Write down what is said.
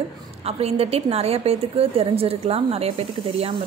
அப்புறம் இந்த டிப் நிறைய பேர்த்துக்கு தெரிஞ்சிருக்கலாம், நிறைய பேர்த்துக்கு தெரியாமல்.